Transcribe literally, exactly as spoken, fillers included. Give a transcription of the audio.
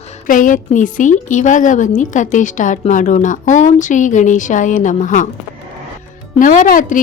ಪ್ರಯತ್ನಿಸಿ. ಇವಾಗ ಬನ್ನಿ, ಕತೆ ಸ್ಟಾರ್ಟ್ ಮಾಡೋಣ. ಓಂ ಶ್ರೀ ಗಣೇಶಾಯ ನಮಃ. ನವರಾತ್ರಿ.